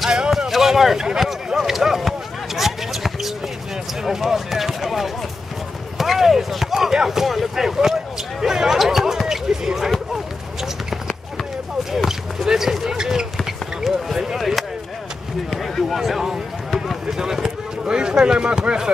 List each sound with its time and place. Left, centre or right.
0.0 s a sound: centre
1.6 s basketball bounce: centre
4.0 s speech: centre
10.1 s a sound: centre
11.9 s speech: centre
13.8 s speech: centre
15.9 s speech: centre
16.7 s run: centre
17.2 s speech: centre